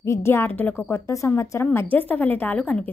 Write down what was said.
విద్యార్థులకు కొత్త సంవత్సరం మధ్యస్థ ఫలితాలు కనిపిస్తాయి.